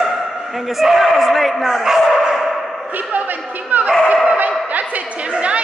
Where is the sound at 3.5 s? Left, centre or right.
Right.